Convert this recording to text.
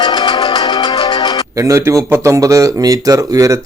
839 metre ഉയരത്തിൽ.